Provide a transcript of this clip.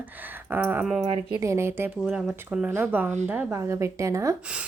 అమ్మవారికి నేనైతే పూలు అమర్చుకున్నాను. బాగుందా? బాగా పెట్టానా?